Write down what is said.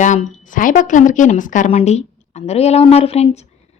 సాయి భక్తులందరికీ నమస్కారం అండి. అందరూ ఎలా ఉన్నారు ఫ్రెండ్స్?